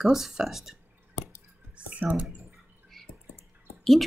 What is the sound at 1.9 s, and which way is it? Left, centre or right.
Speech, right.